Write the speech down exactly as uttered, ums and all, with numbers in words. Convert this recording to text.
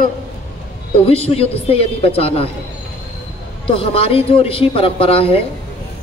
विश्व युद्ध से यदि बचाना है तो हमारी जो ऋषि परंपरा है।